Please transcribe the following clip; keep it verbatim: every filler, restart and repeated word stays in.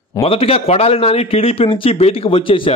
మొదటగా కొడాలి నాని టీడీపీ నుంచి బయటికి వచ్చేశారు.